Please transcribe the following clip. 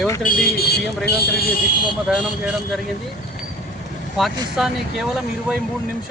CM Revanth Reddy దిష్టిబొమ్మ దహనం చేయడం జరిగింది. పాకిస్తాన్ని కేవలం 23 నిమిషాలు.